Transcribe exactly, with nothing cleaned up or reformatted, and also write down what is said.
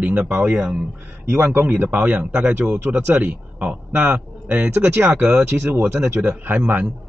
零的保养，一万公里的保养，大概就做到这里哦。那诶，这个价格其实我真的觉得还蛮。